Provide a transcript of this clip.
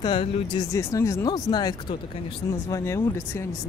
Люди здесь, ну, не знаю, ну, знает кто-то, конечно, название улиц, я не знаю.